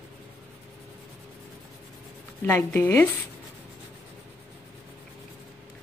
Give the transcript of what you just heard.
Like this.